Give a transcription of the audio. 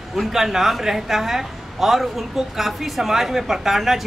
उनका नाम रहता है और उनको काफ़ी समाज में प्रताड़ना।